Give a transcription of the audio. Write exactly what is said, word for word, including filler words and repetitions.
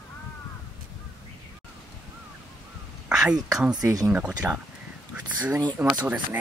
はい、完成品がこちら。普通にうまそうですね。